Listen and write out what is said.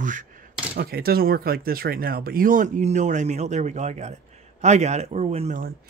Okay, it doesn't work like this right now, but you know what I mean. Oh, there we go. I got it. I got it. We're windmilling.